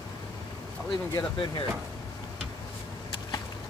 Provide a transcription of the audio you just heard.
I'll even get up in here.